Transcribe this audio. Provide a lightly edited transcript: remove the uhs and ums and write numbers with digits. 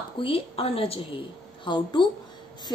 आपको ये आना चाहिए, how to.